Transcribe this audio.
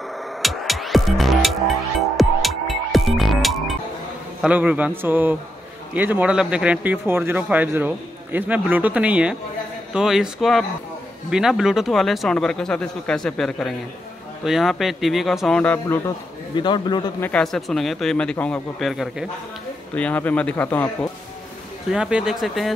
Hello everyone, सो ये जो model आप देख रहे हैं T4050, इसमें ब्लूटूथ नहीं है, तो इसको आप बिना ब्लूटूथ वाले साउंड बार के साथ इसको कैसे पेयर करेंगे। तो यहाँ पे टीवी का साउंड आप विदाउट ब्लूटूथ में कैसे आप सुनेंगे, तो ये मैं दिखाऊंगा आपको पेयर करके। तो यहाँ पे मैं दिखाता हूँ आपको। तो यहाँ पे देख सकते हैं।